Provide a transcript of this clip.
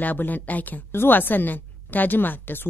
Labulen ɗakin. Zuwa sannan ta jima da su.